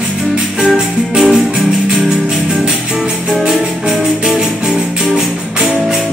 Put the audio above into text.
(no speech)